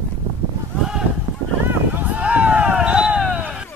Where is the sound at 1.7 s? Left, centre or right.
Right.